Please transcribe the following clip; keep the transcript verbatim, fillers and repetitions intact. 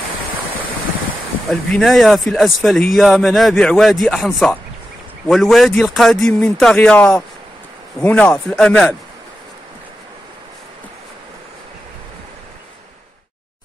البناية في الأسفل هي منابع وادي أحنصال، والوادي القادم من طاغية هنا في الأمام.